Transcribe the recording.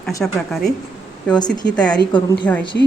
अशा प्रकारे व्यवस्थित ही तयारी करून ठेवायची.